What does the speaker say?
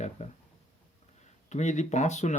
টাকা। তুমি যদি 500 না।